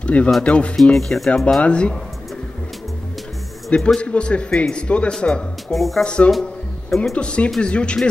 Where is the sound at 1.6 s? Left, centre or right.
Left.